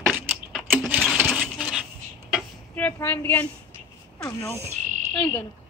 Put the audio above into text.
Did I prime again? I don't know. I'm gonna.